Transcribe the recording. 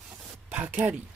パカリ。